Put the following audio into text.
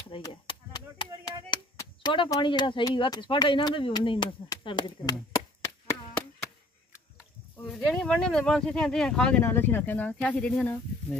रही है। सोडा पानी जरा सही हुआ ते सोडा इन्हां दा भी नहीं सर दिल करदा। रेड़ियां बनने में बन से खा के ना लस्सी ना कहना क्या सी रेड़ियां ना।